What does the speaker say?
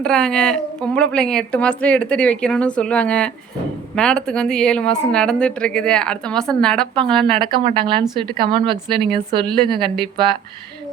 பொம்பளை பிள்ளைங்க 8 மாதத்துலேயே எடுத்தடி வைக்கணும்னு சொல்லுவாங்க. மேடத்துக்கு வந்து 7 மாதம் நடந்துகிட்ருக்குது. அடுத்த மாதம் நடப்பாங்களா நடக்க மாட்டாங்களான்னு சொல்லிட்டு கமெண்ட் பாக்ஸில் நீங்கள் சொல்லுங்கள் கண்டிப்பாக.